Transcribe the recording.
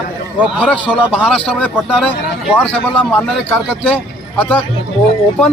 फरक महाराष्ट्रामध्ये पडणार आहे. पवार साहेबांना मानणारे कार्यकर्ते आता ओपन.